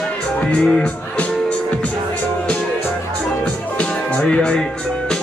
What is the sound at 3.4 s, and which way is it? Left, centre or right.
Music, left.